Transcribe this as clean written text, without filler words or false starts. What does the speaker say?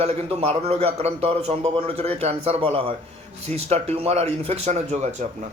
তাহলে কিন্তু মারণ রোগে আক্রান্ত হওয়ার সম্ভাবনা রয়েছে, এটাকে ক্যান্সার বলা হয়। সিস্টার, টিউমার আর ইনফেকশনের যোগ আছে আপনার।